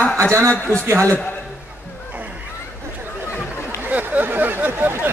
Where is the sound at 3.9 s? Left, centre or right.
Right.